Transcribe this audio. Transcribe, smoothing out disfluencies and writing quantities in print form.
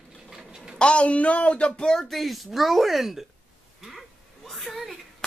Oh no, the birthday's ruined! Sonic!